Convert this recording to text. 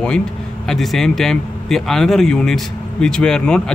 Point. At the same time, the another units which were not